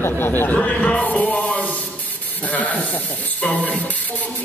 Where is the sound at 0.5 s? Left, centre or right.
Left.